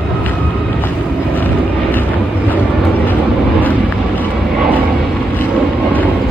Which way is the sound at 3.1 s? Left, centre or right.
Left.